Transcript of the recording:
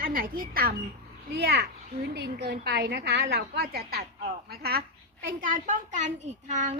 อันไหนที่ต่ำเลี่ยพื้นดินเกินไปนะคะ เราก็จะตัดออกนะคะ เป็นการป้องกันอีกทาง